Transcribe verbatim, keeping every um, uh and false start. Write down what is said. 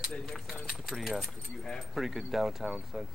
It's a pretty, uh, pretty good downtown sense.